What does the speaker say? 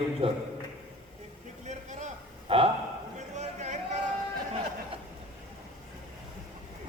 तुमचं. हा.